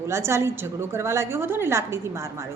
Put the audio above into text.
બોલાચાલી, ઝઘડો કરવા લાગ્યો હતો અને લાકડીથી માર માર્યો.